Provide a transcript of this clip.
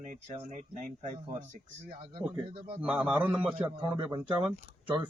8789546. Okay, મારો number છે 98255 24.